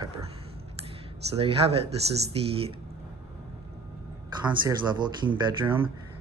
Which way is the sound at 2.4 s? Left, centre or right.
Centre.